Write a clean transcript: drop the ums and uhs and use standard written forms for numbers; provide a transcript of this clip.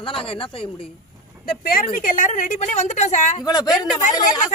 நாங்க என்ன செய்ய முடியும்? இந்த பேரணிக்கு எல்லாரும் ரெடி பண்ணி வந்துட்டோம் சார். இவ்வளவு பேர் இந்த மழையில.